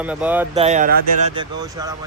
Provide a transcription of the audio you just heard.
અમે બધા રાધે રાધે ગૌશાળામાં.